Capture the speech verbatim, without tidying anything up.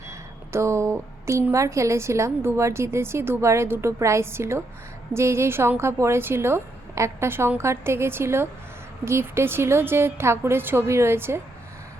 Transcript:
তো তিনবার খেলেছিলাম, দুবার জিতেছি, দুবারে দুটো প্রাইজ ছিল। যেই যেই সংখ্যা পড়েছিল, একটা সংখ্যার থেকে ছিল গিফটে ছিল যে ঠাকুরের ছবি রয়েছে।